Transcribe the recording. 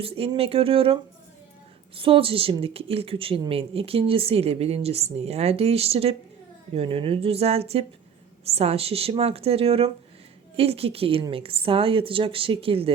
İlmek örüyorum. Sol şişimdeki ilk 3 ilmeğin ikincisi ile birincisini yer değiştirip yönünü düzeltip sağ şişime aktarıyorum. İlk iki ilmek sağa yatacak şekilde.